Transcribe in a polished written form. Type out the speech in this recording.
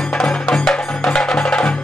(no speech)